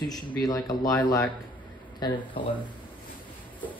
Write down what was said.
It should be like a lilac kind of color.